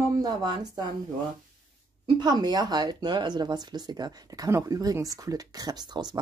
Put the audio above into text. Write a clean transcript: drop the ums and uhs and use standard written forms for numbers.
Da waren es dann, ja, ein paar mehr halt, ne? Also da war es flüssiger. Da kann man auch übrigens coole Crepes draus machen.